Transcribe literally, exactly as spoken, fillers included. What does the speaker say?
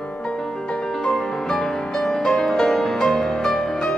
(no speech)